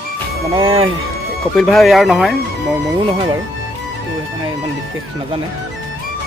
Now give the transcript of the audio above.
মানে কপিল ভাই ইয়াৰ নহয়, ময়ো নহয় বাৰু, তো সেইকাৰণে ইমান বিশেষ নাজানে।